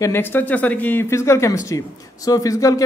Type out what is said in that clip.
ఇక నెక్స్ట్ వచ్చేసరికి physical chemistry. So physical